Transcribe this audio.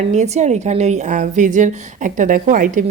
নিয়েছি। আর এখানে ওই ভেজের একটা দেখো আইটেম।